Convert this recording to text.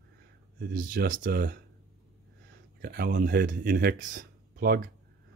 It is just like an Allen head in hex plug.